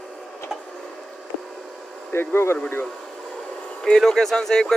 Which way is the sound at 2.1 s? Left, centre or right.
Left.